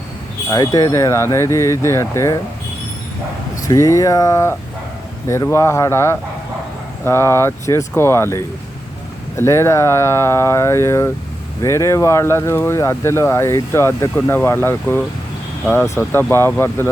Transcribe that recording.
అయితే నేను అనేది ఏంటి అంటే, స్వీయ నిర్వహణ చేసుకోవాలి. లేదా వేరే వాళ్ళను అద్దెలో ఇంట్లో అద్దెకున్న వాళ్ళకు సొంత బావమరుదుల.